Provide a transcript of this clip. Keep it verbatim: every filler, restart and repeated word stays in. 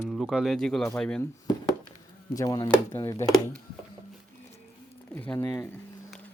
লোকালে যেগুলো পাইবেন, যেমন আমি আপনাদের দেখাই এখানে।